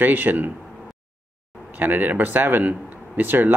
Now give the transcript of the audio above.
Candidate number 7, Mr.